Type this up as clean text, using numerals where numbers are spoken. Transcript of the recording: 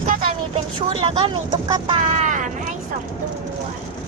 ก็จะมีเป็นชุดแล้วก็มีตุ๊กตามาให้สองตัว